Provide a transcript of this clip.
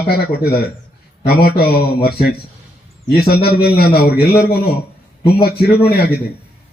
ಸಹಕಾರ ಕೊಟ್ಟಿದ್ದಾರೆ tomato merchants. ಈ ಸಂದರ್ಭದಲ್ಲಿ ನಾನು ಅವ್ರಿಗೆಲ್ಲರಿಗೂ ತುಂಬ ಚಿರಋಣಿ ಆಗಿದ್ದೀನಿ.